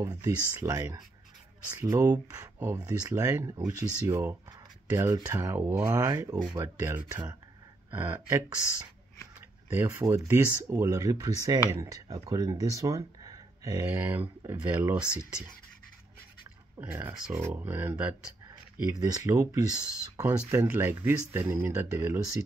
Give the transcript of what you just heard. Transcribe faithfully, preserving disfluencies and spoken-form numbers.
This line, slope of this line, which is your delta y over delta uh, x. Therefore, this will represent, according to this one, um, velocity. Yeah, so meaning that if the slope is constant like this, then it means that the velocity.